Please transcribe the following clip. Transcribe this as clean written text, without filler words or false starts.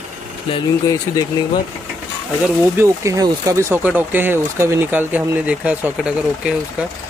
Levelling का issue देखने के बाद अगर वो भी ओके है, उसका भी सॉकेट ओके है, उसका भी निकाल के हमने देखा सॉकेट अगर ओके है उसका।